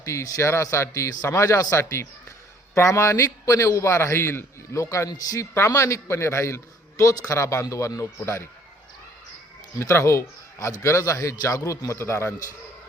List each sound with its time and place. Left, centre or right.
0.0 s a man's voice: left
1.8 s a man's voice: left
5.0 s speech: left
5.5 s a man's voice: left
9.9 s a man's voice: left